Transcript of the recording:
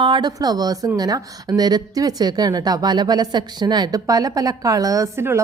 Flowers ഇങ്ങനെ നിരത്തി വെച്ചേക്കാണ് കേട്ടോ. പല പല സെക്ഷനായിട്ട് പല പല കളേഴ്സിലുള്ള.